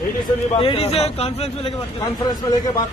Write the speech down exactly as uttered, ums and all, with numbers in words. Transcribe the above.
AD से भी बात एडी से कॉन्फ्रेंस में लेके बात कॉन्फ्रेंस में लेके बात।